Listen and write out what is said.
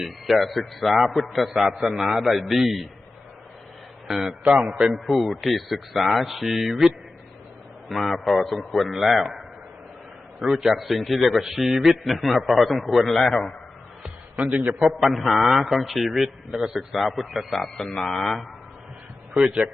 จะศึกษาพุทธศาสนาได้ดี ต้องเป็นผู้ที่ศึกษาชีวิต มาพอสมควรแล้ว รู้จักสิ่งที่เรียกว่าชีวิตมาพอสมควรแล้ว มันจึงจะพบปัญหาของชีวิตแล้วก็ศึกษาพุทธศาสนา เพื่อจะ